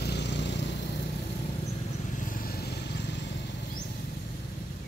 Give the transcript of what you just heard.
(no speech)